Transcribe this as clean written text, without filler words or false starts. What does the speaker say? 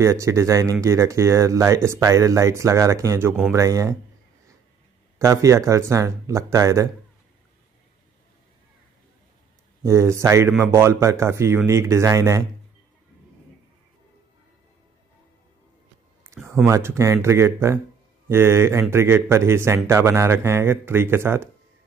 अच्छी डिजाइनिंग की रखी है, स्पाइरल लाइट्स लगा रखी हैं जो घूम रही हैं, काफ़ी आकर्षण लगता है इधर। ये साइड में बॉल पर काफ़ी यूनिक डिज़ाइन है। हम आ चुके हैं एंट्री गेट पर। ये एंट्री गेट पर ही सेंटा बना रखे हैं ट्री के साथ।